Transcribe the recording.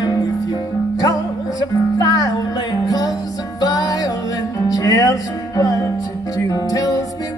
With you. 'Cause a violin. 'Cause a violin tells me what to do. Tells me.